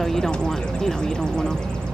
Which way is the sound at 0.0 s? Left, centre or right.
Centre.